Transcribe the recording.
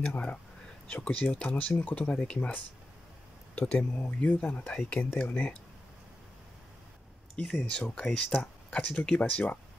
ながら食事を楽しむことができます。とても優雅な体験だよね。以前紹介した勝どき橋は。